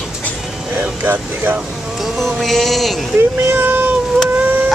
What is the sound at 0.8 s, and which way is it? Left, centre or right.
Speech, right.